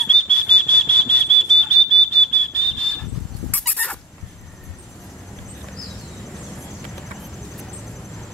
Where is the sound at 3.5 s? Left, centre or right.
Centre.